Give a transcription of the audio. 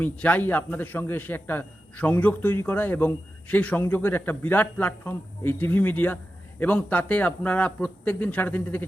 চাই আপনাদের সঙ্গে এসে একটা সংযোগ তৈরি করা এবং সেই সংযোগের একটা বিরাট প্ল্যাটফর্ম এই টিভি মিডিয়া, এবং তাতে আপনারা প্রত্যেক দিন 3:30 থেকে।